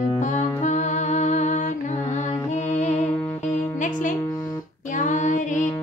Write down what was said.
बहाना है। Next line, प्यार।